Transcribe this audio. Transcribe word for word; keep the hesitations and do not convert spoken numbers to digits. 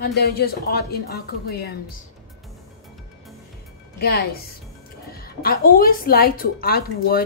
And then just add in our cocoyams. Guys, I always like to add water.